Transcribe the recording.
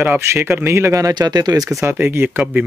अगर आप शेकर नहीं लगाना चाहते तो इसके साथ एक ये कप भी।